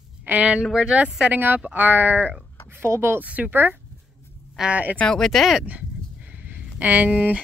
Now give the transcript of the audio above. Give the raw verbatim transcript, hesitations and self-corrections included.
And we're just setting up our Folboat Super. Uh, it's out with it. And